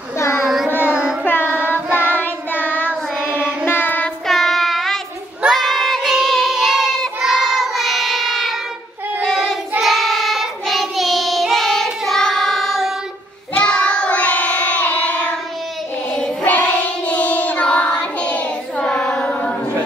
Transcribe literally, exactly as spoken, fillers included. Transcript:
God will provide the Lamb of Christ. Worthy is the Lamb whose death made need is shown. The Lamb is reigning on his throne.